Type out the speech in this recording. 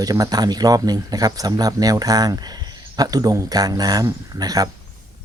ยวจะมาตามอีกรอบหนึ่งนะครับสำหรับแนวทาง พระธุดงค์กลางน้ำนะครับ